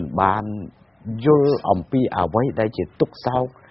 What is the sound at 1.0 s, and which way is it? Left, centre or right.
Speech, right.